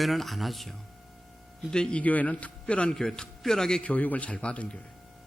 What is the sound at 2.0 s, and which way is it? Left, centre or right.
Speech, left.